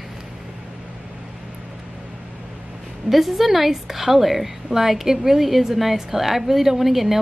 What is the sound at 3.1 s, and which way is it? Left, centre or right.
A woman's voice, centre.